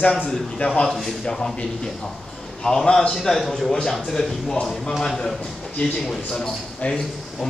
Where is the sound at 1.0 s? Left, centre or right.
Centre.